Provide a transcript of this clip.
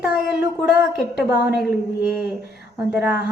ತಾಯಿಯಲ್ಲೂ ಕೂಡ ಕೆಟ್ಟ ಭಾವನೆಗಳಿದೆಯೇ, ಒಂಥರ.